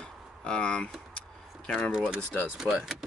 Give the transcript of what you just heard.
Can't remember what this does, but